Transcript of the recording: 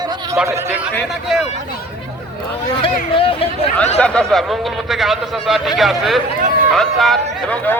মাঠে দেখছি। আনসার চাচা মঙ্গলপুর থেকে আনসার চাচা ঠিক আছে, আনসার এবং।